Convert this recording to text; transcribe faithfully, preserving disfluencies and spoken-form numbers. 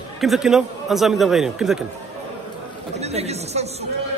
قيمة كنا انزا من غيرين قيمة كنا.